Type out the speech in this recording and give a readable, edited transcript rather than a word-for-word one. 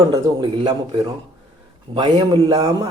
உங்களுக்கு இல்லாமல் போயிடும். பயம் இல்லாமல்.